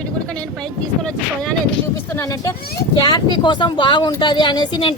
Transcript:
ఇది కూడా నేను పైకి తీసుకొని వచ్చి సోయాని ఎందుకు చూపిస్తున్నానంటే క్లారిటీ కోసం బాగుంటుంది అనేసి నేను.